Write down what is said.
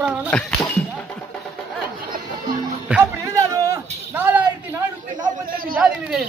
அப்படி இருந்தாலும் 4448 ஜாதிகளிலே.